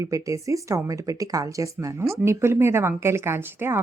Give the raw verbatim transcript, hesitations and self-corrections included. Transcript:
పెట్టేసి స్టవ్ మీద పెట్టి కాల్చేస్తున్నాను. నిప్పుల మీద వంకాయలు కాల్చితే.